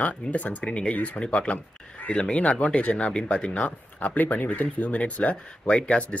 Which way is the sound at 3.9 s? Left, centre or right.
Left.